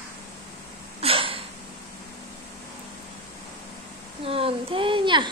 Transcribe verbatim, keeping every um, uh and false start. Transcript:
Ngon thế nhỉ.